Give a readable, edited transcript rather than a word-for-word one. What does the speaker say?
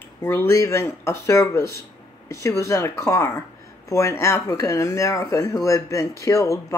were leaving a service. She was in a car for an African American who had been killed.